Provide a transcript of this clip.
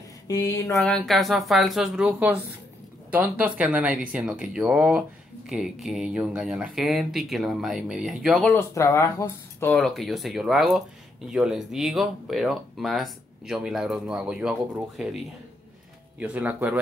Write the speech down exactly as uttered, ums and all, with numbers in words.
Y no hagan caso a falsos brujos tontos que andan ahí diciendo que yo, que, que yo engaño a la gente y que la mamá y media. Yo hago los trabajos, todo lo que yo sé yo lo hago, yo les digo, pero más yo milagros no hago, yo hago brujería. Yo soy la cuerva.